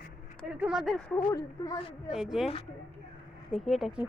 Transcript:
তোমাদের ফুল, তোমাদের। এই যে দেখি এটা কি।